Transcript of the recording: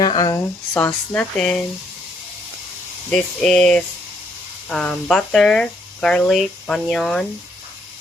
Na ang sauce natin. This is butter, garlic, onion.